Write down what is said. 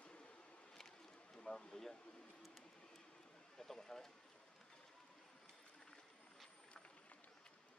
មកវាតែទុកឲ្យហើយ។